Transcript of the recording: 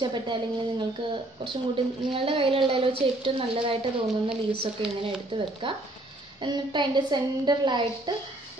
ഇഷ്ടപ്പെട്ട അല്ലെങ്കിൽ നിങ്ങൾക്ക് കുറച്ചും കൂടി നിങ്ങളുടെ കയ്യിലുള്ളതിൽ വെച്ച് ഏറ്റവും നല്ലതായിട്ട് തോന്നുന്ന ലീവ്സൊക്കെ ഇങ്ങനെ എടുത്ത് വെക്കുക. എന്നിട്ട് അതിന്റെ സെൻറ്ററിലായിട്ട്